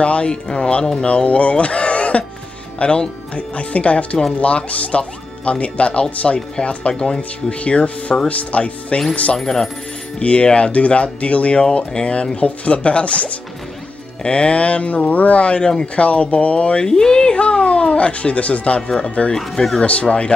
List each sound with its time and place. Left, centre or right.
0.0 s speech: left
0.3 s speech: left
1.0 s speech: left
6.9 s speech: left
9.4 s speech: centre
10.2 s speech: left
11.9 s speech: left
15.4 s speech: left
16.8 s speech: left
17.4 s speech: left
18.9 s speech: left
19.3 s speech: centre
19.8 s speech: left